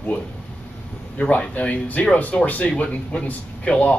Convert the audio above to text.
Would. You're right. I mean, zero store C wouldn't kill off.